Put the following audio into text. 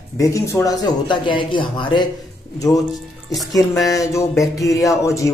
Baking soda से होता क्या है कि हमारे जो स्किन में जो बैक्टीरिया और जीवाणु।